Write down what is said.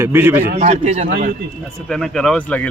बीजेपीचे. असं त्यांना करावंच लागेल.